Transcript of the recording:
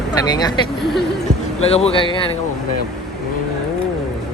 กันง่ายๆ แล้วก็พูดกันง่ายๆนะครับผมนะครับโอ้